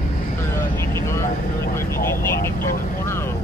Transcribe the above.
For 18 really quick, did you see him turn the corner or